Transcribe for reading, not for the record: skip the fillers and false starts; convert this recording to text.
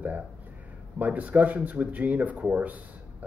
That. My discussions with Gene, of course,